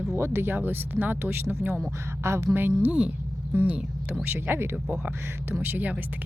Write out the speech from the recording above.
От диявол і сатана точно в ньому. А в мені ні. Тому що я вірю в Бога, тому що я весь такий.